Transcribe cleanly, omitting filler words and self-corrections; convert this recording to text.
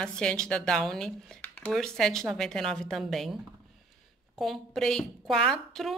Amaciante da Downy por R$ 7,99 também. Comprei 4